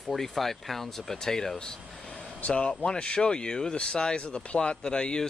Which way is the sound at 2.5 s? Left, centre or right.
Left.